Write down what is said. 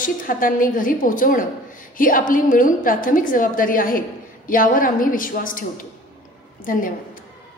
हातांनी घरी पोहोचवणं ही आपली मिळून प्राथमिक जबाबदारी आहे, यावर आम्ही विश्वास ठेवतो. धन्यवाद.